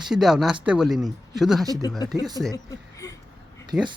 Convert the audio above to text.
হাসি দাও, নাচতে বলিনি, শুধু হাসি দেবা, ঠিক আছে? ঠিক আছে।